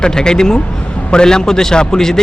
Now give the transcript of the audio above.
ঠেকাই দিমু। পরে ল্যাম্পেদুসা পুলিশ।